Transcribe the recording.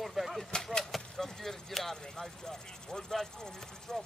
Quarterback, he's in trouble. Come get it, get out of there. Nice job. Work back to him, he's in trouble.